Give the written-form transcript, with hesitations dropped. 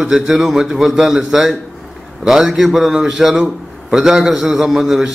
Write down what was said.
చర్చలు మంచి ఫలితాలను ఇస్తాయి. రాజకీయపరమైన విషయాలు, ప్రజాకర్షణకు సంబంధించిన విషయాలు.